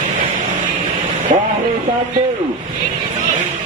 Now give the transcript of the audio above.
Bahri Sandi.